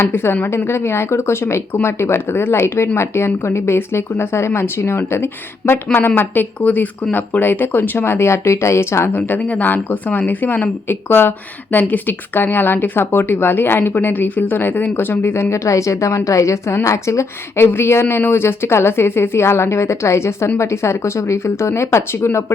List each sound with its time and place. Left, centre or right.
0.0 s speech: left